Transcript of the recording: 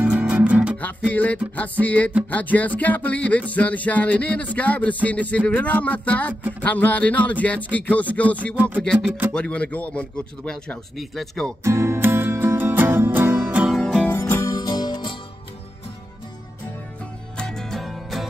I feel it, I see it, I just can't believe it. Sun is shining in the sky, but I seen it sitting right on my thigh. I'm riding on a jet ski, coast to coast, you won't forget me. Where do you want to go? I want to go to the Welsh House. Neath, let's go.